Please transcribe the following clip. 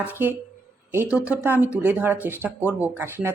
আজকে এই তথ্যটা আমি তুলে ধরার চেষ্টা করব কাশীনাথ।